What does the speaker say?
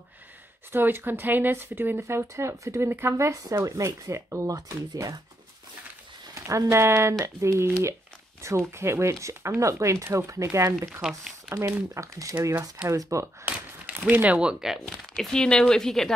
storage containers for doing the photo, for doing the canvas, so it makes it a lot easier. And then the toolkit, which I'm not going to open again because, I mean, I can show you, I suppose, but we know what, if you get.